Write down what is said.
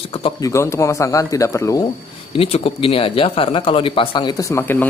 Ketok juga untuk memasangkan, tidak perlu. Ini cukup gini aja karena kalau dipasang itu semakin.